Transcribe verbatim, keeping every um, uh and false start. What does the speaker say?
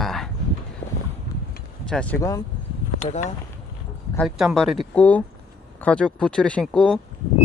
자, 지금 제가 가죽 잠바를 입고 가죽 부츠를 신고.